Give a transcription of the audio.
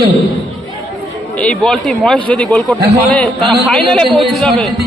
এই বলটি মহেশ যদি গোল করতে পারে তারা ফাইনালে পৌঁছে যাবে।